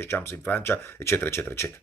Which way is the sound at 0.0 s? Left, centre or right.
Left.